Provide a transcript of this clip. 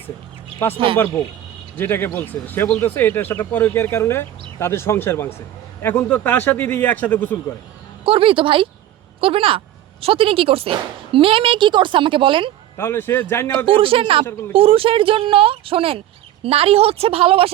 5 নম্বর বউ যেটাকে বলছে, সে বলতেছে এটার সাথে পরকীয়ার কারণে তাদের সংসার ভাঙছে। এখন তো তার সাথে দিয়ে একসাথে গোসল করে। করবেই তো ভাই, করবে না? সতীনে কি করছে, মেয়ে মেয়ে কি করছে আমাকে বলেন? তাহলে সে জানি না। পুরুষের না, পুরুষের জন্য শোনেন, নারী হচ্ছে ভালোবাসা।